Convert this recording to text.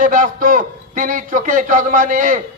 ব্যস্ত, তিনি চোখে চশমা নিয়ে।